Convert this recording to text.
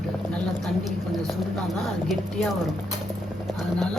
நல்லா தண்ணி கொஞ்சம் சுண்டுனா தான் அது கெட்டியாக வரும். அதனால்.